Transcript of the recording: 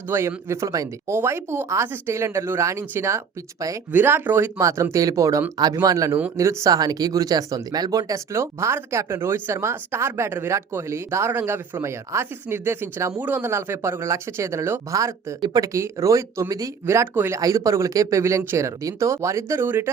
ద్వయం విఫలమైంది. ఓవైపు ఆసీస్ టైలెండర్లు రాణించిన పిచ్ పై విరాట్, రోహిత్ మాత్రం తేలిపోవడం అభిమానులను నిరుత్సాహానికి గురిచేస్తోంది. మెల్బోర్న్ టెస్ట్ లో భారత captain Rohit Sharma, star batter Virat Kohli దారుణంగా విఫలమయ్యారు. ఆసీస్ నిర్దేశించిన 340 పరుగుల లక్ష్య ఛేదనలో భారత్ ఇప్పటికీ రోహిత్ 9, విరాట్ కోహ్లీ 5 పరుగులకే పెవిలియన్ చేరారు. దీంతో వారిద్దరూ.